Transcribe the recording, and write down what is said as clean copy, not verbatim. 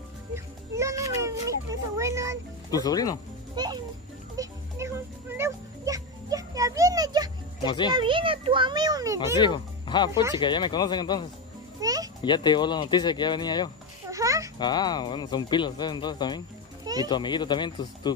No, mi sobrino. ¿Tu sobrino? Sí. Dijo, ya viene, ya. ¿Cómo así? Ya viene tu amigo, me dijo. Así dijo. Ajá, puchica, ya me conocen entonces. Sí. Ya te llegó la noticia que ya venía yo. Ajá. Ah, bueno, son pilas ustedes entonces también. Sí. Y tu amiguito también, tu